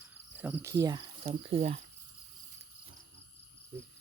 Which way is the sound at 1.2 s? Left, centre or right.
Right.